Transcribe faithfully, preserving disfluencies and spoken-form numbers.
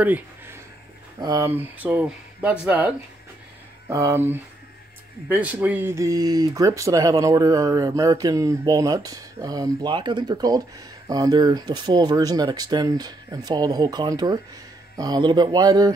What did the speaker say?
Pretty. Um, so that's that. Um, basically, the grips that I have on order are American Walnut, um, Black, I think they're called. Um, they're the full version that extend and follow the whole contour. Uh, a little bit wider.